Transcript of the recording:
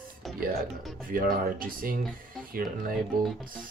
Yeah, VRR G-Sync here enabled.